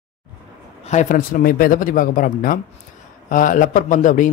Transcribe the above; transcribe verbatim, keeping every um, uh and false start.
Hi friends, நம்ம இப்போ எதை பற்றி பார்க்க போகிறோம் அப்படின்னா, லப்பர் பந்து அப்படின்னு.